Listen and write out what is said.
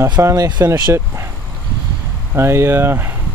I finally finished it. I